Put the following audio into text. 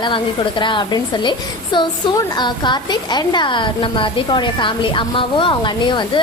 வாங்கி கொடுக்குறேன் அப்படின்னு சொல்லி. ஸோ சூன் கார்த்திக் அண்ட் நம்ம தீபாவுடைய ஃபேமிலி அம்மாவும் அவங்க அண்ணியும் வந்து